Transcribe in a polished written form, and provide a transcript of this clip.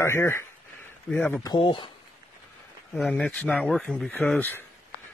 Out here we have a pole and it's not working because